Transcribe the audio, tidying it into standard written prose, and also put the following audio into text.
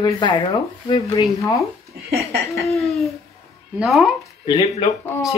Will borrow? We bring home? No? Philip, look. Oh.